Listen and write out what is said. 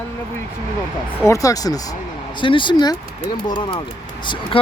Benle bu ikimiz ortağız. Ortaksınız. Aynen abi. Senin isim ne? Benim Boran abi.